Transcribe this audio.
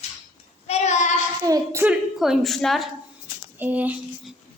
Merhaba. Evet, tül koymuşlar.